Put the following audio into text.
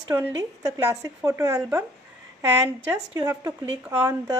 Only the classic photo album, and just you have to click on the